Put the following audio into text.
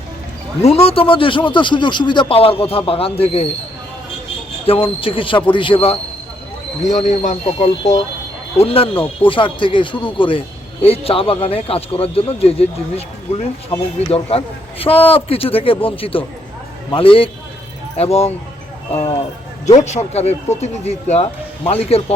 ন্যূনতম যে সমস্ত সুযোগ সুবিধা পাওয়ার কথা বাগান থেকে, যেমন চিকিৎসা পরিষেবা, গৃহ নির্মাণ প্রকল্প, অন্যান্য পোশাক থেকে শুরু করে এই চা বাগানে কাজ করার জন্য যে যে জিনিসগুলির সামগ্রী দরকার, সব কিছু থেকে বঞ্চিত মালিক এবং জোট সরকারের প্রতিনিধিরা মালিকের।